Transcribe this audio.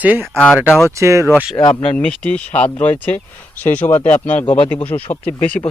আর এটা হচ্ছে রস, আপনার মিষ্টি স্বাদ রয়েছে, সেই সুবাদে আপনার গবাদি পশু সবচেয়ে বেশি।